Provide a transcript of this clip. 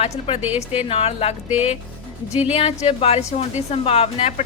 ہماچل پردیش دے نال لگدے ضلعیاں چ بارش ہون دی سمبھاونا ہے۔